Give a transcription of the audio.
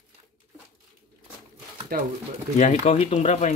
Tahu. Ya, kau hitung berapa ini?